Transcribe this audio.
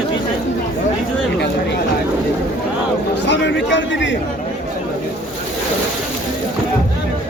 সামনের মিকার দিবি।